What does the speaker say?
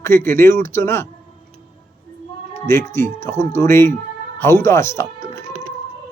কেঁদে উঠতো না, দেখতি তখন তোর এই হাউদাস থাকতো না।